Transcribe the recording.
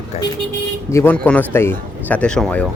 জীবন ক্ষণস্থায়ী, সাথে সময়ও।